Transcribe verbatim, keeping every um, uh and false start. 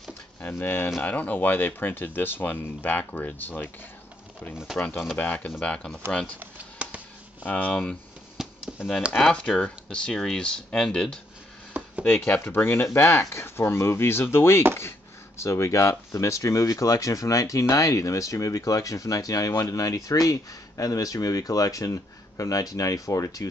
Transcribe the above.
And then I don't know why they printed this one backwards, like putting the front on the back and the back on the front. Um, and then after the series ended, they kept bringing it back for Movies of the Week. So we got the Mystery Movie Collection from nineteen ninety, the Mystery Movie Collection from nineteen ninety-one to ninety-three, and the Mystery Movie Collection from nineteen ninety-four to two